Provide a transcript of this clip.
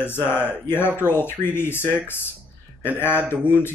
Is you have to roll 3d6 and add the wounds.